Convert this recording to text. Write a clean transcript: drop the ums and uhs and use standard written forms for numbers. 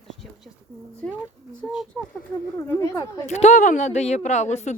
Це участок заборонений. Ну, как, хозяин Хто вам надає право сюди?